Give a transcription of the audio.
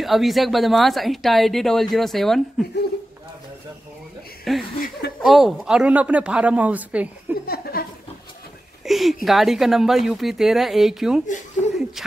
अभिषेक बदमाश, Insta ID 007। ओ अरुण अपने farm house पे। गाड़ी का नंबर UP 13 AQ।